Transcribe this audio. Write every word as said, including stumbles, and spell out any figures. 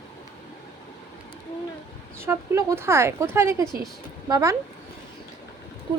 সবগুলো কোথায় কোথায় রেখেছিস বাবান?